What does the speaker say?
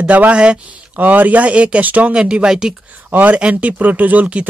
दवा है और यह एक स्ट्रॉन्ग एंटीबायोटिक और एंटी प्रोटोजोल की।